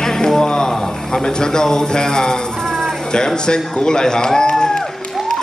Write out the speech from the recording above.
哇，係咪唱得好好聽啊？掌聲鼓勵下啦！